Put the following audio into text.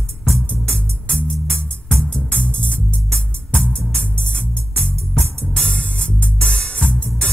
(no speech)